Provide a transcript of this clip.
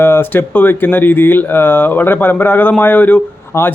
Step വയ്ക്കുന്ന രീതിയിൽ വളരെ പരമ്പരാഗതമായ ഒരു.